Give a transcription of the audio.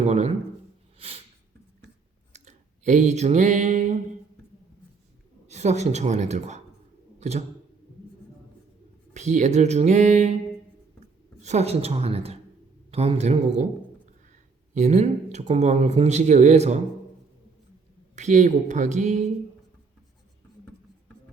거는 A 중에 수학 신청한 애들과, 그죠? B 애들 중에 수학 신청한 애들 더하면 되는 거고, 얘는 조건부 확률 공식에 의해서 PA 곱하기.